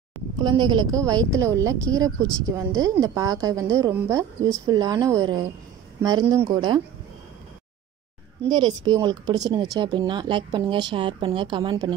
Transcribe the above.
குழந்தைகளுக்கு வயிற்றில் உள்ள கீரை பூச்சிக்கு வந்து இந்த பாகற்காய் வந்து ரொம்ப யூஸ்ஃபுல்லான ஒரு மருந்தும் கூட. இந்த ரெசிபி உங்களுக்கு பிடிச்சிருந்துச்சு அப்படின்னா லைக் பண்ணுங்கள், ஷேர் பண்ணுங்கள், கமெண்ட் பண்ணுங்கள்.